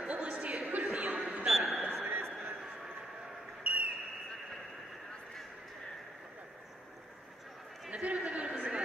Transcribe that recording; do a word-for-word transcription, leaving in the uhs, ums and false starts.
Области Гульфия Мухтарова. На первый ковер вызывается.